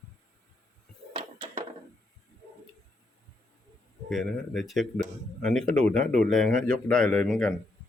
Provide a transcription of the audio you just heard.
โอเคนะฮะเดี๋ยวเช็คดูอันนี้ก็ดูดนะดูดแรงฮะยกได้เลยเหมือนกัน